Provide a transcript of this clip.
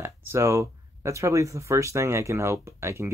So that's probably the first thing I can hope I can